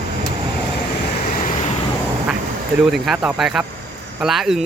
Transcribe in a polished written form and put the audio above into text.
อ่ะจะดูสินค้าต่อไปครับปลาร้าอึ่ง